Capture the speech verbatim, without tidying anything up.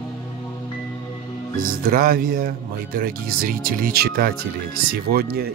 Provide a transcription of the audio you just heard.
Здравия, мои дорогие зрители и читатели! Сегодня